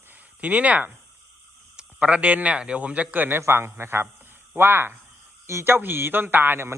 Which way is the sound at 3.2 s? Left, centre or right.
Right.